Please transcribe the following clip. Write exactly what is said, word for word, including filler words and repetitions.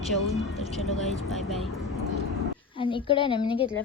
जेवून. तर चलो guys, bye bye. आणि इकडे ना मी घेतलं.